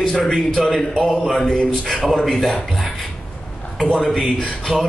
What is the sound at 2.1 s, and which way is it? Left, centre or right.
Speech, centre.